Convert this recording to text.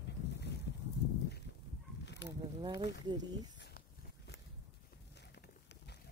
Got a lot of goodies.